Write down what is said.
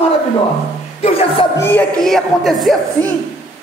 Maravilhosa. Deus já sabia que ia acontecer assim.